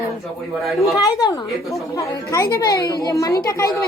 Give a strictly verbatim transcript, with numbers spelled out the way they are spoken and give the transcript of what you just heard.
তুমি খাই দাও না, ও খা- খাই দেবে, এই যে মানিটা খাই দেবে।